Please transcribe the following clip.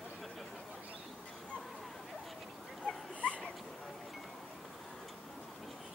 (no speech)